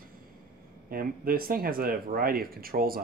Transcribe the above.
And this thing has a variety of controls on